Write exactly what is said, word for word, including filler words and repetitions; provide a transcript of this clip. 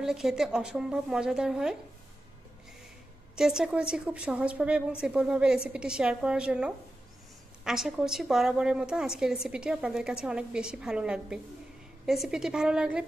খেতে অসম্ভব মজাদার হয়। চেষ্টা করেছি খুব সহজভাবে এবং সিম্পলভাবে রেসিপিটি শেয়ার করার জন্য। আশা করছি বরাবরের মতো আজকের রেসিপিটি আপনাদের কাছে অনেক বেশি ভালো লাগবে। রেসিপিটি ভালো লাগলে।